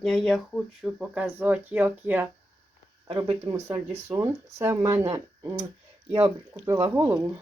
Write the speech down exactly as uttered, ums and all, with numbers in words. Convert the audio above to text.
Я хочу показати, як я робитиму сальтісон. Це в мене, я купила голову.